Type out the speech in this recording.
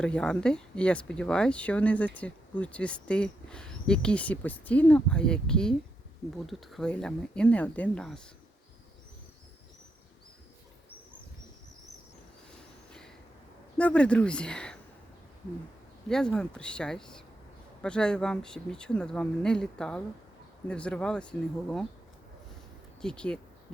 Троянди. І я сподіваюся, що вони будуть цвісти якісь і постійно, а які будуть хвилями. І не один раз. Добре, друзі, я з вами прощаюсь. Бажаю вам, щоб нічого над вами не літало, не взривалося, не гуло. Тільки